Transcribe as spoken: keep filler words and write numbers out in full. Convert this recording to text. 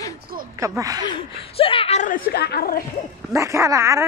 Ka bax. Sugaa carare, sugaa carare. Dhakala carar.